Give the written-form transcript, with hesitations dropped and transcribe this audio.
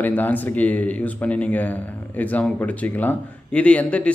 இந்த ஆன்சருக்கு யூஸ் பண்ணி நீங்கள் எக்ஸாமுக்கு படிச்சிக்கலாம். இது எந்த